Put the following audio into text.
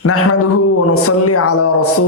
নাহমাদুহু ওয়া নুসাল্লি আলা।